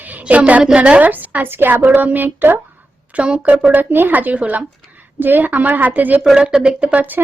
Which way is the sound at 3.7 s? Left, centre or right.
Right.